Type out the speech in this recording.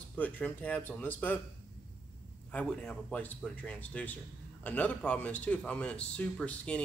To put trim tabs on this boat, I wouldn't have a place to put a transducer. Another problem is too, if I'm in a super skinny